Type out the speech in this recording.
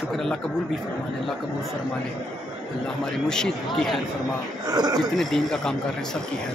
शुक्र अल्लाह कबूल भी फरमा ले, अल्लाह कबूल फरमा ले। अल्लाह हमारे मुर्शिद की खैर फरमा, जितने दीन का काम कर रहे हैं सब की खैर।